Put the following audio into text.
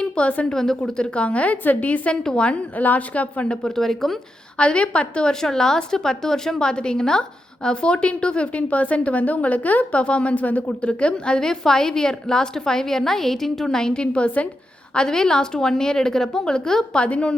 Percent வந்து கொடுத்துருக்காங்க. It's a decent one large cap ஃபண்டை பொறுத்த வரைக்கும். அதுவே 10 வருஷம், லாஸ்ட்டு 10 வருஷம் பார்த்துட்டிங்கன்னா 14 to 15% வந்து உங்களுக்கு பர்ஃபார்மன்ஸ் வந்து கொடுத்துருக்கு. அதுவே 5 இயர், லாஸ்ட்டு 5 இயர்னால் 18 to 19%. அதுவே last one year எடுக்கிறப்போ உங்களுக்கு 11.